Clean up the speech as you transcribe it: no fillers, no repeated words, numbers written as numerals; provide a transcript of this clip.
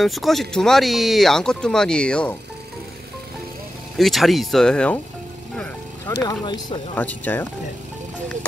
수컷이 두 마리, 암컷 두 마리예요. 여기 자리 있어요, 형? 네, 자리 하나 있어요. 아, 진짜요? 네.